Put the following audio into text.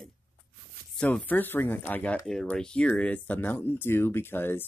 So the first thing I got right here is the Mountain Dew, because